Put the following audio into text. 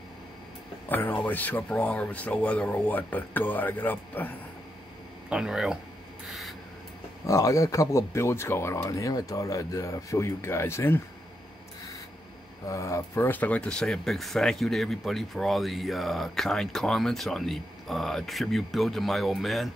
I don't know if I slept wrong or if it's the weather or what, but God, I got up. Unreal. Well, I got a couple of builds going on here. I thought I'd fill you guys in. First, I'd like to say a big thank you to everybody for all the kind comments on the tribute build to my old man.